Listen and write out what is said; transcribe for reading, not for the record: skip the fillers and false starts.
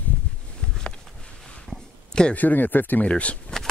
Okay, we're shooting at 50 meters.